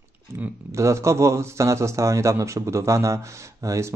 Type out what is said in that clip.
Dodatkowo scena została niedawno przebudowana. Jest